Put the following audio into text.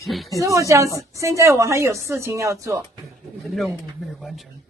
师父讲，现在我还有事情要做。任务没有完成。